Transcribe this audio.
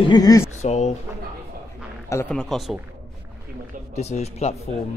So, Elephant and Castle. This is platform.